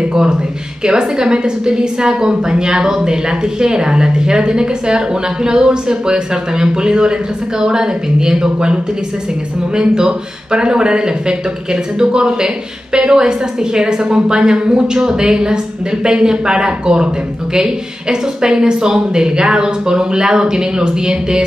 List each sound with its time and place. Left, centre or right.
0.1 s a woman's voice: right